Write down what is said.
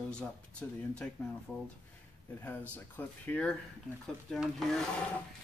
Goes up to the intake manifold. It has a clip here and a clip down here.